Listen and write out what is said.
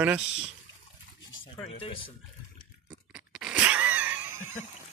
Bonus. Pretty decent.